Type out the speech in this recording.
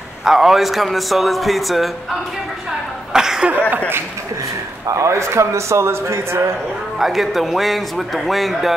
I always come to Solace Pizza. I'm camera shy, motherfucker. I always come to Solace Pizza. I get the wings with the wing dust.